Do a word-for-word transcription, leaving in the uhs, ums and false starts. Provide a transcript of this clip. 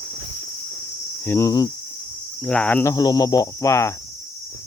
เห็น หลานเนาะลงมาบอกว่า